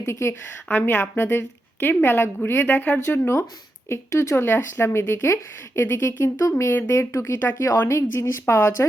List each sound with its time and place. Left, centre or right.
0.0 s speech: left
0.7 s speech: left
3.0 s speech: left